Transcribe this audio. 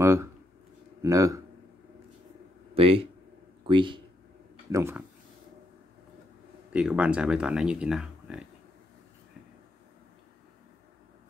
N, P, Q đồng phẳng. Thì các bạn giải bài toán này như thế nào? Đấy.